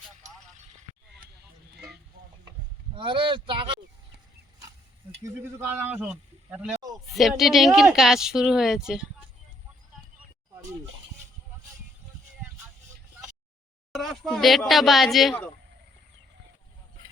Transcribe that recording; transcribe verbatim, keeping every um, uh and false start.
আরে টাকা কিছু কিছু কাজ আমার শোন, একটা সেফটি ট্যাঙ্কির কাজ শুরু হয়েছে। দেড়টা বাজে।